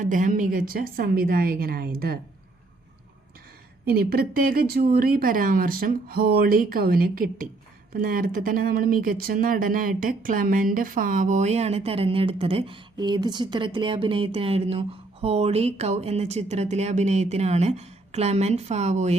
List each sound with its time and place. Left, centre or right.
0.0 s speech: right
3.8 s speech: right